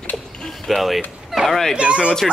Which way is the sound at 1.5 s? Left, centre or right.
Centre.